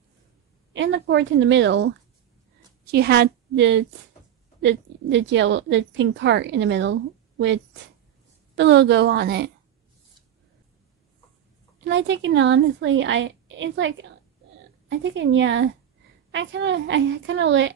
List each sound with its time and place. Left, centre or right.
0.7 s a woman's voice: right
11.8 s a woman's voice: right